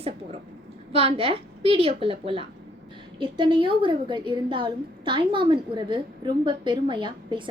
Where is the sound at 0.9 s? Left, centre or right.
Right.